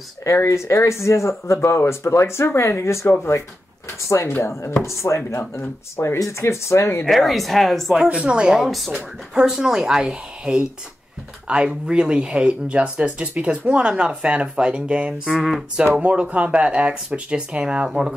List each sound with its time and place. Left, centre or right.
0.5 s speech: left
5.4 s speech: left
7.1 s speech: centre
8.2 s speech: centre
8.6 s speech: centre
8.9 s speech: centre
15.3 s speech: centre
15.9 s speech: right